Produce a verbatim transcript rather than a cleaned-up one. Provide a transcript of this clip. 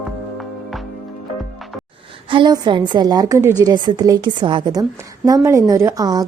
Hello friends, എല്ലാവർക്കും രുചിരസത്തിലേക്ക് സ്വാഗതം. നമ്മൾ ഇന്നൊരു.